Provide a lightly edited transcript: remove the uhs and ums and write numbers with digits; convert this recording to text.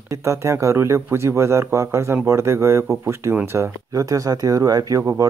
यी तथ्याङ्कहरूले पुँजी बजारको आकर्षण बढ्दै गएको पुष्टि हुन्छ। यो थियो साथीहरू आइपिओको।